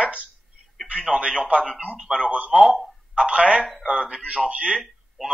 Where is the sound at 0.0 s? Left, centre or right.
Right.